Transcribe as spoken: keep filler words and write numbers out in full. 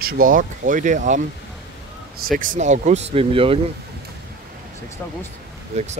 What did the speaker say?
Walk heute am sechsten August mit dem Jürgen. sechster August. sechster.